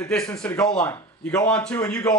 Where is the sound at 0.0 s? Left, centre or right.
Centre.